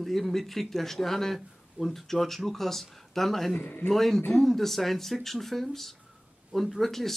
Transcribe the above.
Eben mit Krieg der Sterne und George Lucas dann einen neuen Boom des Science-Fiction-Films. Und Ridley